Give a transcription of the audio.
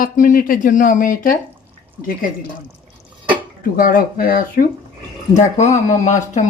7 মিনিটের জন্য আমি এটা ঢেকে দিলাম, একটু গাঢ় হয়ে আসুক। দেখো আমার মাছটা।